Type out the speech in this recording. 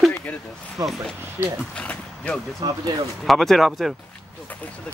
Very good at this. It smells like shit. Yo, get some hot potato. Hot potato, hot potato.